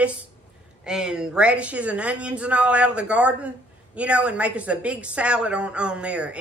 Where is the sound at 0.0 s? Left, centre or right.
Centre.